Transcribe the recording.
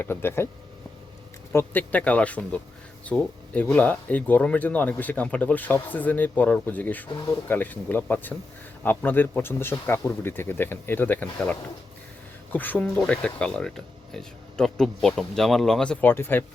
একটা দেখাই, প্রত্যেকটা কালার সুন্দর। সো এগুলা এই গরমের জন্য অনেক বেশি কমফোর্টেবল, সব সিজনে পরার উপযোগী সুন্দর কালেকশনগুলো পাচ্ছেন আপনাদের পছন্দের সব কাপড় বিডি থেকে। দেখেন এটা, দেখেন কালারটা খুব সুন্দর একটা কালার এটা। এই যে top to bottom, জামার লং আছে 45।